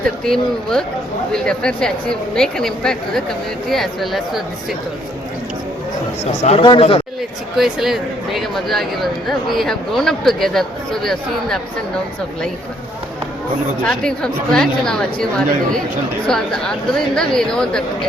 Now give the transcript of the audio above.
The team work will definitely achieve, make an impact to the community as well as to district also. ಅಲ್ಲಿ ಚಿಕ್ಕ ವಯಸ್ಸಲ್ಲೇ ಬೇಗ ಮದುವೆ ಆಗಿರೋದ್ರಿಂದ we have grown up together, so we have seen the ups and downs of life. Starting from scratch ನಾವು achieve ಮಾಡಿದ್ದೀವಿ. So ಅದರಿಂದ we know that.